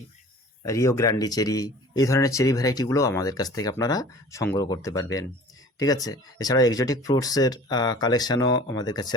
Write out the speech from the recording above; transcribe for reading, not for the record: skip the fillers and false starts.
Rio Grande cherry, এই ধরনের cherry ভ্যারাইটিগুলো আমাদের কাছ থেকে আপনারা সংগ্রহ করতে পারবেন, ঠিক আছে। এছাড়া এক্সোটিক ফ্রুটসের কালেকশানও আমাদের কাছে।